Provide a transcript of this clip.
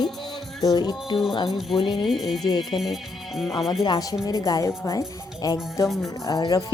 তো একটু আমি বলে নিই, এই যে এখানে আমাদের আসামের গায়ক হয় একদম রফি।